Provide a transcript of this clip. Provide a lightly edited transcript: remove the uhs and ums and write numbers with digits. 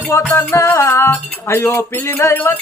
పోతన్నా అయ్యో పిల్లినై.